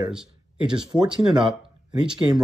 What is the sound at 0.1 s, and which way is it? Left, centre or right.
Speech, centre.